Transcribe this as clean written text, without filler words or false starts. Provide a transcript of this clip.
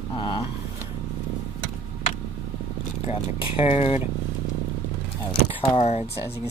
Grab the code out of the cards. As you can